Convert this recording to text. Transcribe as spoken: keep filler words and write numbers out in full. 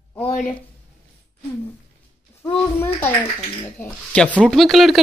और फ्रूट में कलर करने थे। क्या फ्रूट में कलर कर?